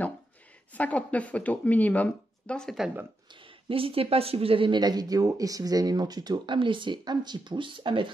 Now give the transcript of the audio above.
Non, 59 photos minimum dans cet album. N'hésitez pas, si vous avez aimé la vidéo et si vous avez aimé mon tuto, à me laisser un petit pouce, à mettre